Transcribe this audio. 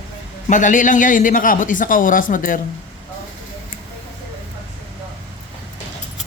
Madali lang yan, hindi makabot isa ka oras, mader.